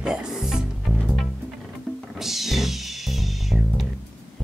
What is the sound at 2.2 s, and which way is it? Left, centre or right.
Music, centre.